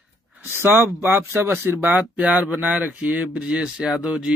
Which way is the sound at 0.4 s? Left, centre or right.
Right.